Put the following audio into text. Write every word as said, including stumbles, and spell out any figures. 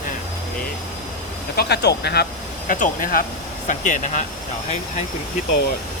อ่าตรงนี้ แล้วก็กระจกนะครับ กระจกนะครับ สังเกตนะฮะเดี๋ยวให้ให้คุณพี่โต